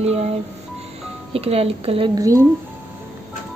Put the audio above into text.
लिया है acrylic colour green.